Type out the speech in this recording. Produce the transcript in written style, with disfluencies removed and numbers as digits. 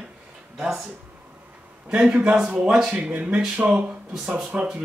That's it. Thank you guys for watching, and make sure to subscribe to the